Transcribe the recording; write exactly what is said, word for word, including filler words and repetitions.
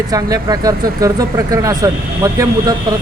चांगल्या प्रकारचं कर्ज प्रकरण असेल, मध्यम मुदत.